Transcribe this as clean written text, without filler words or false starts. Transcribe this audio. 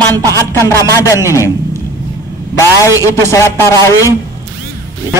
Manfaatkan Ramadan ini, baik itu sholat tarawih.